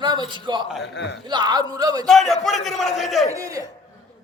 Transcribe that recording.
வச்சுக்கோ, இல்ல 600 வச்சுக்கோ. நான் எப்படி திருமணம் செய்தேன்? இரு, இரு.